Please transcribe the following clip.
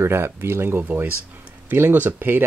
App, Vlingo Voice. Vlingo is a paid